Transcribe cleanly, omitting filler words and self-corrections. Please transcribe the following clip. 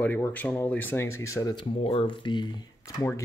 But he works on all these things. He said it's more.